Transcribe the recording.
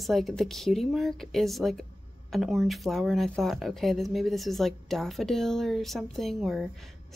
Like the cutie mark is like an orange flower, and I thought, okay, maybe this is like daffodil or something, or